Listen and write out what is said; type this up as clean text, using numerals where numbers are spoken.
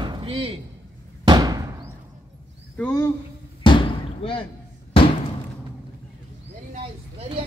3, 2, 1. Very nice, very.